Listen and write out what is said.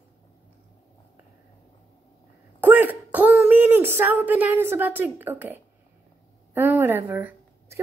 Quick, call a meeting. Sour Banana's about to... Okay. Whatever. Let's get